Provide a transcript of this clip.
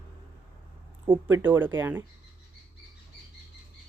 ഉപ്പിട്ട് കൊടുക്കുകയാണ്.